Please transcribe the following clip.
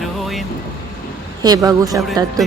हे बघू शकतात तुम्ही.